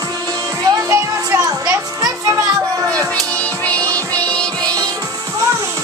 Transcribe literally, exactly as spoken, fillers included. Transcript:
Your favorite show, the Scripture Hour. Read, read, read, read. Morning.